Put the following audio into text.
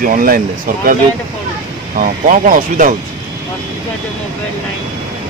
ଅନଲାଇନରେ ସରକାର ଯେଉଁ, ହଁ, କ'ଣ କ'ଣ ଅସୁବିଧା ହେଉଛି? ଅସୁବିଧା, ମୋବାଇଲ ନାହିଁ।